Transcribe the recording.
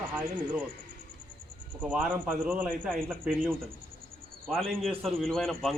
హాయిగా నిద్రపోతారు. ఒక వారం 10 రోజులు అయితే ఆ ఇంట్లో పెళ్ళి ఉంటుంది. వాళ్ళు ఏం చేస్తారు, విలువైన బంగారం.